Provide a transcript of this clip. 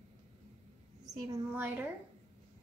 It's even lighter.